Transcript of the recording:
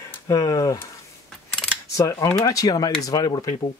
So I'm actually going to make this available to people.